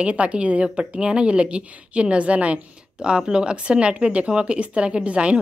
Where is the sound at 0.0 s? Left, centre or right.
Right.